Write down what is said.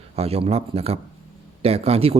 ยอมรับนะครับ แต่การที่คน